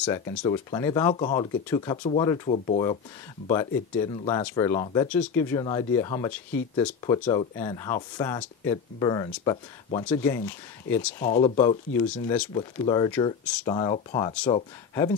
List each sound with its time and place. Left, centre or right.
0.0 s speech: centre
4.0 s speech: centre
11.3 s speech: centre